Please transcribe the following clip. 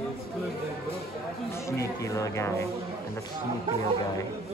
Sneaky little guy. And the sneaky little guy.